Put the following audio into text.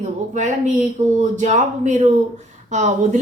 ఒకవేళ మీకు జాబ్ మీరు వదిలే.